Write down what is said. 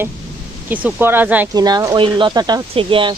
কিছু করা যায় কিনা। ওই লতাটা হচ্ছে গিয়া।